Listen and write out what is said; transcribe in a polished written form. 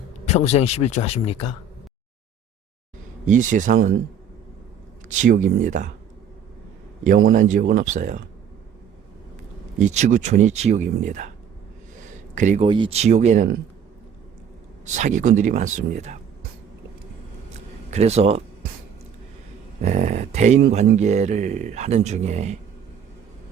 평생 11조 하십니까? 이 세상은 지옥입니다. 영원한 지옥은 없어요. 이 지구촌이 지옥입니다. 그리고 이 지옥에는 사기꾼들이 많습니다. 그래서 대인 관계를 하는 중에